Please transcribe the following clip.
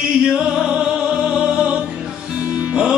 Як.